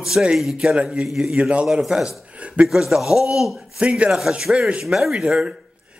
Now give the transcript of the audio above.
Say you cannot, you're not allowed to fast. Because the whole thing that Achashverosh married her